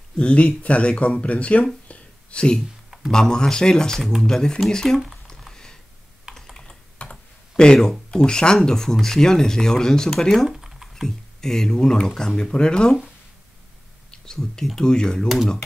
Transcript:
Lista de comprensión. Sí, vamos a hacer la segunda definición, pero usando funciones de orden superior. Sí, el 1 lo cambio por el 2, sustituyo el 1.